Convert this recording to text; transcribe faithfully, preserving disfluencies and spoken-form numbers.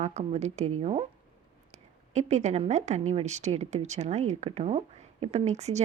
பார்க்கும்போதே தெரியும். இப்போ இதை நம்ம தண்ணி வடிச்சிட்டு எடுத்து வச்சிடலாம், இருக்கட்டும். இப்போ மிக்ஸி.